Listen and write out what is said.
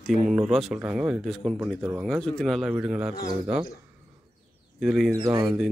300 ரூவா சொல்கிறாங்க, கொஞ்சம் டிஸ்கவுண்ட் பண்ணி தருவாங்க. சுற்றி நல்லா வீடுங்களாக இருக்கும் தான். இதில் இதுதான் வந்து.